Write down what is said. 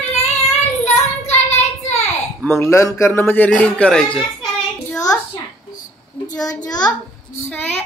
Learn करायचंय. मग learn करणं म्हणजे रिडिंग करायचं. जो जो जो.